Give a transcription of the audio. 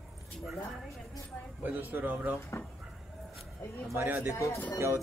भाई दोस्तों राम राम। हमारे यहाँ देखो क्या होता।